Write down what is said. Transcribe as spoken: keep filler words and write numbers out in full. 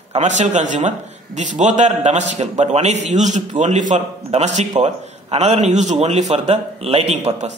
Commercial consumer. These both are domestical, but one is used only for domestic power, another one used only for the lighting purpose.